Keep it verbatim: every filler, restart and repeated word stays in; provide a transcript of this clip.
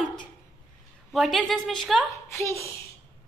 What is this, Mishka? Fish.